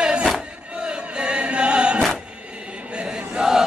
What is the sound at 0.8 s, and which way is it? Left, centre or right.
Chant, right.